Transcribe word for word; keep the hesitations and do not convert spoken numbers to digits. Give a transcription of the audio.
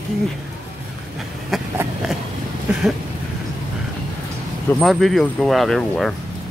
So my videos go out everywhere.